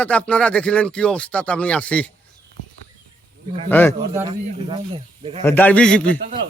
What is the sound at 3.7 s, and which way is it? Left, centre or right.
Speech, centre.